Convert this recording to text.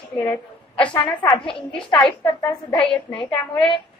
शिकलेले आहेत, अशांना साधं इंग्लिश टाईप करता सुद्धा येत नाही. त्यामुळे.